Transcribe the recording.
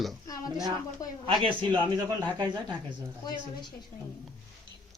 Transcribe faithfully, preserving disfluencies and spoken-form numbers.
মানে আমাদের সম্পর্ক এভাবে আগে ছিল, আমি যখন ঢাকায় যাই, ঢাকায় যাওয়ার আগে ছিল। ওইভাবে শেষ হয়নি।